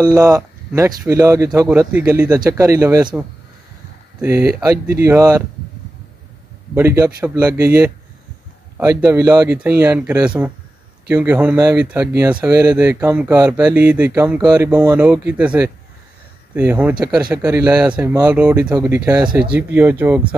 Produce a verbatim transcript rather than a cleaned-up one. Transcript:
अल्लाह next vlog थोकू रत्ती गली दा चक्कर ही लवेसूं। ते अज दी दीवार बड़ी गपशप लग गई है। अज दा व्लॉग इत्थे ही एंड करेसूं क्योंकि हुण मैं भी थक गया। सवेरे दे कम कार पहली ईद कम कार ही बहुआं ओ कीते से ते हुण चक्कर शक्कर ही लाया से, माल रोड ही थोक दिखाया से, G P O चौक।